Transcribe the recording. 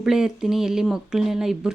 ಒಬ್ಬಳೇ ಇರ್ತೀನಿ, ಎಲ್ಲಿ ಮಕ್ಕಳನ್ನೆಲ್ಲ ಇಬ್ಬರು.